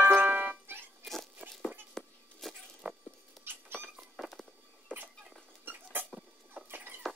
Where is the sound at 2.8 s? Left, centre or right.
Right.